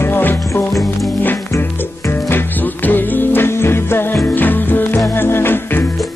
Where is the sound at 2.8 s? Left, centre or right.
Left.